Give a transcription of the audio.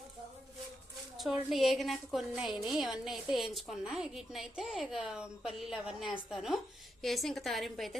చూడండి, ఏగినాక కొన్ని అయినాయి. ఇవన్నీ అయితే వేయించుకున్నా. వీటిని అయితే ఇక పల్లీలు అవన్నీ వేస్తాను. వేసి ఇంకా తాలింపు అయితే.